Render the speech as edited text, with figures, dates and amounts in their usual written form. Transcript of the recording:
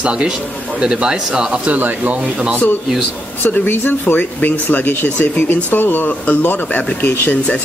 Sluggish, the device, after like long amounts of use. So the reason for it being sluggish is if you install a lot of applications, as